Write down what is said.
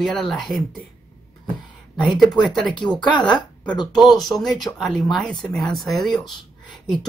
A la gente. La gente puede estar equivocada, pero todos son hechos a la imagen y semejanza de Dios. Y